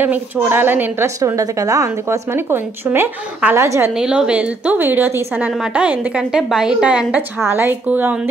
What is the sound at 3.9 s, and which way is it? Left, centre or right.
A woman's voice, centre.